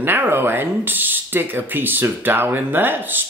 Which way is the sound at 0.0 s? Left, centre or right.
Right.